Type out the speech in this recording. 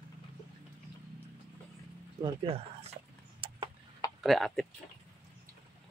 Luar biasa. Kreatif.